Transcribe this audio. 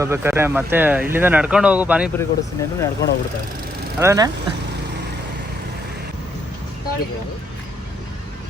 ಬೇಕಾದ್ರೆ ಮತ್ತೆ ಇಲ್ಲಿಂದ ನಡ್ಕೊಂಡು ಹೋಗು, ಪಾನಿಪುರಿ ಕೊಡಿಸ್ತೀನಿ ಅಂದ್ರೆ ನಡ್ಕೊಂಡು ಹೋಗ್ಬಿಡ್ತಾರೆ ಅದಾನೆ.